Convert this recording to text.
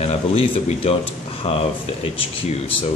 And I believe that we don't have the HQ, so